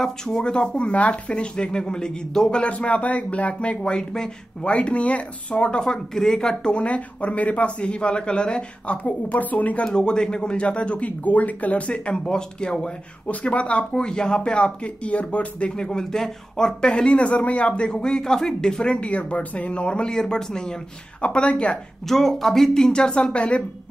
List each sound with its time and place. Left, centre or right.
0.0 s speech: centre
2.6 s speech: left
4.6 s speech: left
9.8 s speech: centre
13.9 s speech: centre
21.2 s speech: left
22.0 s speech: centre; by 23.6 s left